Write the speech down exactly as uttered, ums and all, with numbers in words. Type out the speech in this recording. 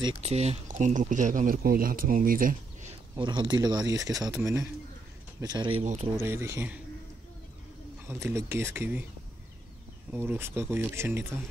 देखते हैं खून रुक जाएगा मेरे को जहाँ तक उम्मीद है। और हल्दी लगा दी इसके साथ मैंने। बेचारा ये बहुत रो रहे हैं, देखिए हल्दी लग गई इसकी भी, और उसका कोई ऑप्शन नहीं था।